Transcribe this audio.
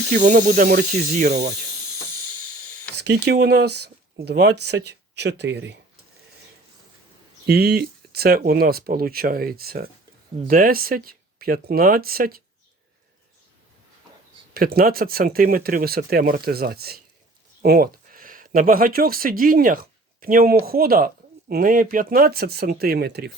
Скільки воно буде амортизувати? Скільки у нас? 24. І це у нас виходить 10, 15, 15 сантиметрів висоти амортизації. От. На багатьох сидіннях пневмохода не 15 сантиметрів,